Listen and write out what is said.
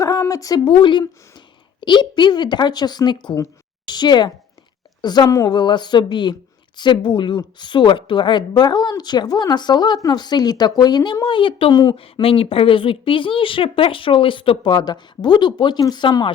Грами цибулі і пів відра часнику. Ще замовила собі цибулю сорту Red Baron, червона салатна, в селі такої немає, тому мені привезуть пізніше, 1 листопада. Буду потім сама.